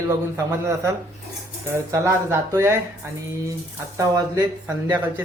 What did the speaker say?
बघून समजलं असाल. तर चला, आता जातोय आहे आणि आत्ता वाजले संध्याकाळचे.